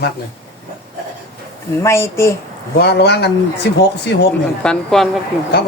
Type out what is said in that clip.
มักเลย ไม่ติ บ่ระวังกัน16 46นี่ ฝันก่อนครับ กับ